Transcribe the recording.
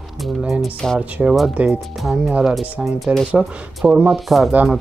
ენის არჩევა, date time არ არის საინტერესო. Format card, ანუ.